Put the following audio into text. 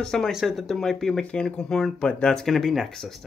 Somebody said that there might be a mechanical horn, but that's going to be next system.